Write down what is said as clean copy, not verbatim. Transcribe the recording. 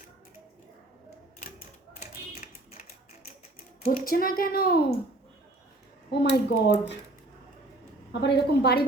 হচ্ছে না কেন? ও মাই গড, আবার এরকম বাড়ি।